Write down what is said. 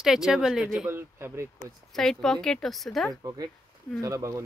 Stretchable ఇది. Stretchable fabric. Side pocket వస్తుందా? Pocket చాలా బాగుంది.